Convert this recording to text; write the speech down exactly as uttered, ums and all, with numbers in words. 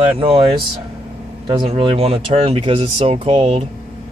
That noise doesn't really want to turn because it's so cold.